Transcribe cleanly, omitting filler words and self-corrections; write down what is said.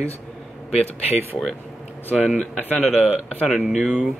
but you have to pay for it. So then I found a new